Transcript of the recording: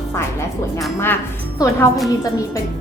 ใสและสวยงามมาก ส่วนเทาพยีนจะมีเป็น